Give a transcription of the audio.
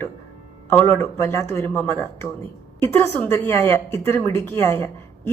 അവളോട് വല്ലാത്തൊരു മമത തോന്നി. ഇത്ര സുന്ദരിയായ, ഇത്ര മിടുക്കിയായ ഈ